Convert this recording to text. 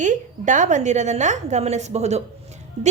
ಡ ಬಂದಿರೋದನ್ನು ಗಮನಿಸಬಹುದು.